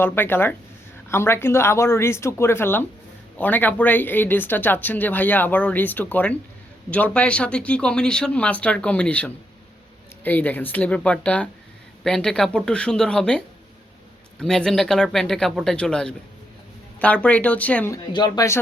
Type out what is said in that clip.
জলপাই কালার। আমরা কিন্তু আবারও রিস্টক করে ফেললাম। অনেক আপুরাই এই ড্রেসটা চাচ্ছেন যে ভাইয়া আবারও রিস্টক করেন। জলপাইয়ের সাথে কি combination? Master combination. এই দেখেন স্লিভের পার্টটা, প্যান্টের কাপড়টা সুন্দর হবে, ম্যাজেন্ডা কালার প্যান্টের কাপড়টাই চলে আসবে। তারপরে এটা হচ্ছে জলপাইয়ের সাথে।